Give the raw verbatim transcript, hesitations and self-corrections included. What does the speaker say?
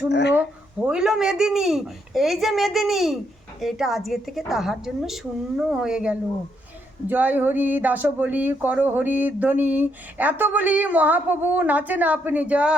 শূন্য হইল মেদিনী। এই যে মেদিনী, এটা আজকে থেকে তাহার জন্য শূন্য হয়ে গেল। জয় হরি দাস বলি কর হরি ধ্বনি, এত বলি মহাপ্রভু নাচেন আপনি। জয়।